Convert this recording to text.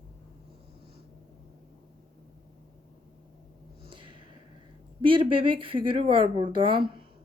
Bir bebek figürü var burada.